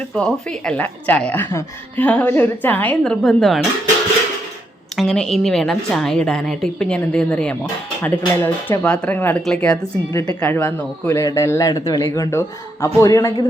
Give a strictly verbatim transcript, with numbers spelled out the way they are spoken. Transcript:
Coffee അല്ല, ചായ. രാവിലെ ഒരു ചായ നിർബന്ധമാണ്. അങ്ങനെ ഇനി വേണം ചായ ഇടാനായിട്ട്. ഇപ്പം ഞാൻ എന്ത് ചെയ്യുന്നറിയാമോ? അടുക്കളയിൽ ഒറ്റ പാത്രങ്ങൾ അടുക്കളയ്ക്കകത്ത് സിങ്കിലിട്ട് കഴുകാൻ നോക്കൂല കേട്ടോ, എല്ലായിടത്തും വെളിയിൽ കൊണ്ടുപോകും. അപ്പോൾ ഒരു കണക്കിന്.